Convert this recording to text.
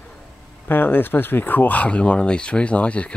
Apparently there's supposed to be a koala in one of these trees, and I just